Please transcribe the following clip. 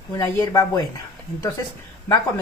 Una hierba buena. Entonces va a comenzar.